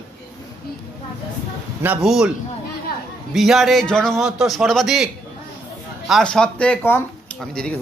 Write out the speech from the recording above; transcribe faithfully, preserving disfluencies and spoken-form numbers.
না ভুল? বিহারে জনঘনত্ব সর্বাধিক আর সব থেকে কম। আমি দেরি।